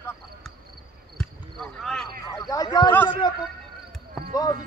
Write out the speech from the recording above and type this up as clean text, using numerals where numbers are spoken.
Ajde, ajde, ajde, bre!